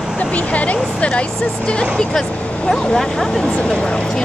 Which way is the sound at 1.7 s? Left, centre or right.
Centre.